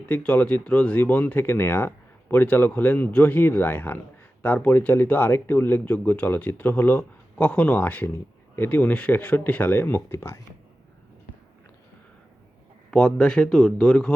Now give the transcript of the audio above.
চলচ্চিত্র জীবন থেকে নেয়া। পরিচালক হলেন জহির রায়হান। তার পরিচালিত আরেকটি উল্লেখযোগ্য চলচ্চিত্র হল কখনো আসেনি। এটি 1961 সালে মুক্তি পায়। পদ্মা সেতুর দৈর্ঘ্য।